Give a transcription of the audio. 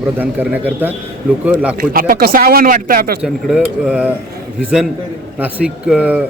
प्रदान करण्याकरता लोक लाखो. आपण कसं आव्हान वाटतं आता? त्यांकडं व्हिजन नाशिक.